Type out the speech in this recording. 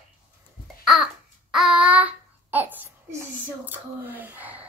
This is so cool.